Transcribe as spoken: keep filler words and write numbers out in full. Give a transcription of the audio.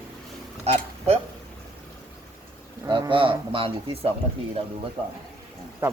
อัดปุ๊บ แล้วก็ประมาณอยู่ที่ สอง นาทีเราดูไว้ก่อน